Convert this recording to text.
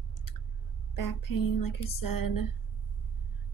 Back pain, like I said.